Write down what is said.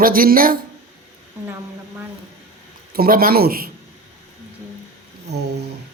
জিন না? না, আমরা মানুষ। তোমরা মানুষ? জি। ও।